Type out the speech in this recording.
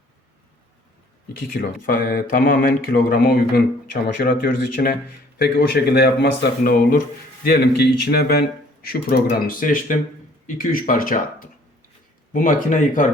2 kilo. Tamamen kilograma uygun çamaşır atıyoruz içine. Peki o şekilde yapmazsak ne olur? Diyelim ki içine ben şu programı seçtim. 2-3 parça attım. Bu makine yıkar.